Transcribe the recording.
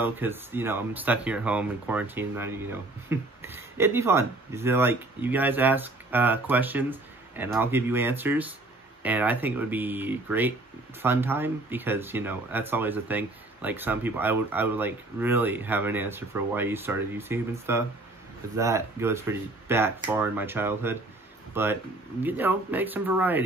Because, you know, I'm stuck here at home in quarantine, and, you know, it'd be fun. You know, like, you guys ask questions, and I'll give you answers, and I think it would be great fun time, because, you know, that's always a thing. Like, some people, I would like, really have an answer for why you started YouTube and stuff, because that goes pretty back far in my childhood. But, you know, make some variety.